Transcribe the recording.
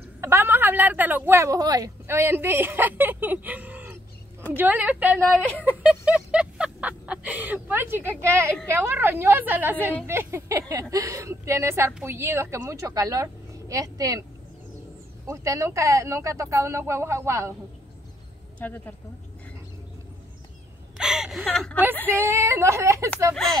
Vamos a hablar de los huevos hoy en día. Julie, usted no... Pues chica, qué borroñosa la sentí. Tiene sarpullidos, que mucho calor. Usted nunca ha tocado unos huevos aguados. ¿De tortuga? Pues sí, no de eso, pues.